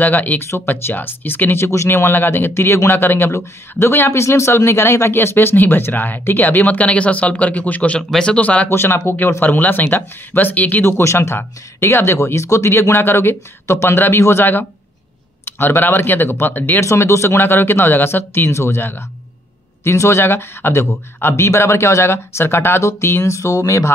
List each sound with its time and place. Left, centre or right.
0.0 s speech: left
8.1 s speech: centre
8.4 s speech: left
8.6 s speech: left
10.8 s speech: left
16.8 s speech: left